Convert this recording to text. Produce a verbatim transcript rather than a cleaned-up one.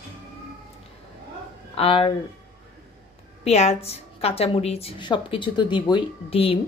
আর পেঁয়াজ, কাঁচামরিচ সব কিছু তো দিবই, ডিম।